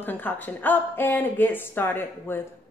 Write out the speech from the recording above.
Concoction up and get started with